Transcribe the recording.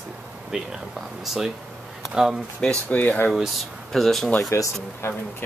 The amp, obviously. Basically, I was positioned like this and having the